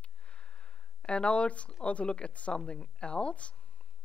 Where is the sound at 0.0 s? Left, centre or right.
Left.